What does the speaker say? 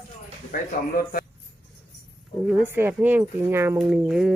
ไปซ่อมรถ เออแซ่บแห้งตียาหมองนี้